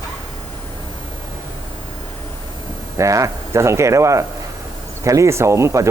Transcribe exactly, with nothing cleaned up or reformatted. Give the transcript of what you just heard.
นะจะสังเกตได้ว่า แคลรี่โฉมปัจจุ